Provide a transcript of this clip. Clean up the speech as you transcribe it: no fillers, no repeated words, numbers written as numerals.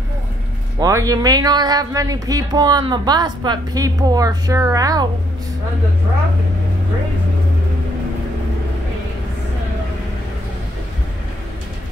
Well, you may not have many people on the bus, but people are sure out. And the traffic is crazy. Okay, so.